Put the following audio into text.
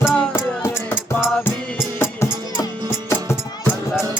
তারে পাবি। আল্লাহর।